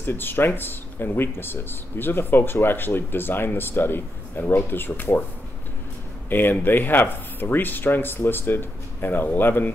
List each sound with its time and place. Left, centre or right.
0.0 s speech: left
6.3 s speech: left